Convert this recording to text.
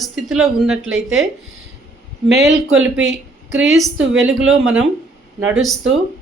స్థితిలో ఉన్నట్లయితే మేల్కొలిపి క్రీస్తు వెలుగులో మనం నడుస్తూ.